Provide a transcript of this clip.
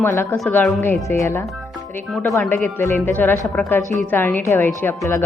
मला कसं गाळून घ्यायचं याला, तर एक मोठं भांडं घेतलेलं आहे आणि त्याच्यावर अशा प्रकारची ही चाळणी ठेवायची आपल्याला.